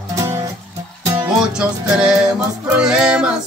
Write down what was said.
Muchos tenemos problemas.